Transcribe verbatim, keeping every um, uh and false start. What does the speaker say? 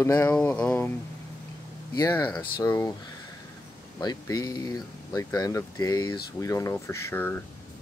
Now, um, yeah, so might be like the end of days. We don't know for sure.